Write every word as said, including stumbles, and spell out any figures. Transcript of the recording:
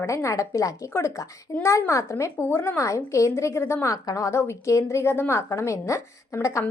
അവിടെ നടപ്പിലാക്കി കൊടുക്കുക. എന്നാൽ മാത്രമേ പൂർണ്ണമായും കേന്ദ്രീകൃതമാക്കണോ അതോ വികേന്ദ്രീകൃതമാക്കണോ എന്ന് നമ്മുടെ.